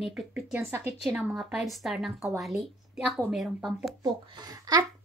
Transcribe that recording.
Pinipitpit yan sa kitchen ng mga 5 star ng kawali. Di ako merong pampukpok. At